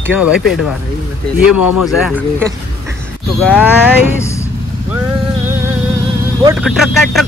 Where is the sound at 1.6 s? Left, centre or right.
Left.